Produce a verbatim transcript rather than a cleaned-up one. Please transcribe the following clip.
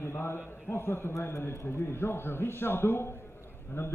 François Thomas, Emmanuel Clayeux et Georges Richardot. Un homme.